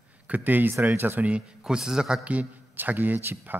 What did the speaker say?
그때 이스라엘 자손이 그곳에서 각기 자기의 지파.